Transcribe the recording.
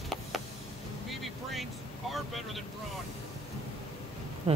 Maybe brains are better than brawn.